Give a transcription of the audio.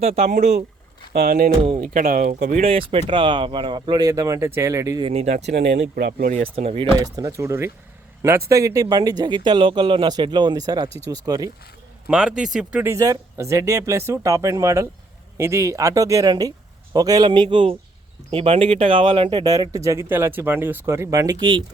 తమ్ముడు నేను ఇక్కడ ఒక వీడియో చేసి పెట్టరా, మనం అప్లోడ్ చేద్దామంటే చేయలేడు. నీ నచ్చిన నేను ఇప్పుడు అప్లోడ్ చేస్తున్నా, వీడియో చేస్తున్నా, చూడుర్రి. నచ్చితే గిట్టి బండి జగిత్యాల లోకల్లో నా షెడ్లో ఉంది సార్, వచ్చి చూసుకోర్రి. Maruti Swift Dzire ZA plus top end model. ఇది ఆటో గేర్ అండి. ఒకవేళ మీకు ఈ బండి గిట్ట కావాలంటే డైరెక్ట్ జగిత్యాల వచ్చి బండి చూసుకోర్రి. బండికి.